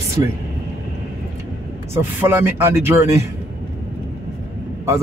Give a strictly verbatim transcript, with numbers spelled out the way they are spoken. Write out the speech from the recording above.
So follow me on the journey as